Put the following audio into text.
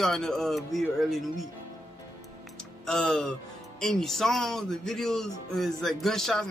Y'all in the video earlier in the week. Any songs and videos is like gunshots.